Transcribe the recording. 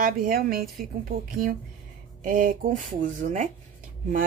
Realmente fica um pouquinho confuso, né?